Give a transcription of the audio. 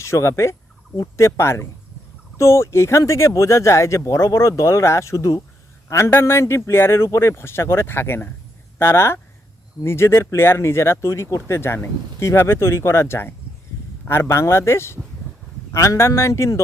বিশ্বকাপে উঠতে পারে। তো এখান থেকে বোঝা যায় যে বড় বড় দলরা শুধু আন্ডার-19 প্লেয়ারের উপরে ভরসা করে থাকে না, তারা নিজেদের প্লেয়ার নিজেরা তৈরি করতে জানে কিভাবে তৈরি করা যায়। আর বাংলাদেশ আন্ডার-19।